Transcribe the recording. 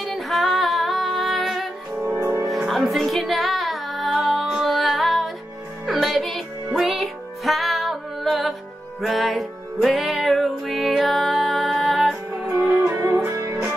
Heart. I'm thinking out loud. Maybe we found love right where we are. Ooh.